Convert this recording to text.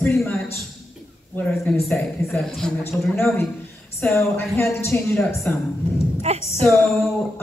Pretty much what I was going to say, because that's how my children know me. So I had to change it up some. So.